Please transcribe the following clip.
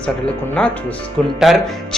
సడలకుండా చూసుకుంటారు.